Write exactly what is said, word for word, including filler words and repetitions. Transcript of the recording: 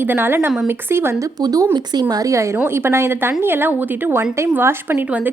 இதனால் நம்ம மிக்சி வந்து புது மிக்சி மாதிரி ஆயிரும். இப்போ நான் இந்த தண்ணியெல்லாம் ஊற்றிட்டு one time wash பண்ணிட்டு வந்து.